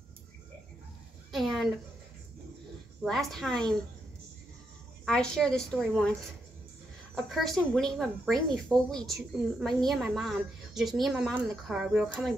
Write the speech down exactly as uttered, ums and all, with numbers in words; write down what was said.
And last time I shared this story once, a person wouldn't even bring me fully to my, me and my mom, just me and my mom in the car. We were coming.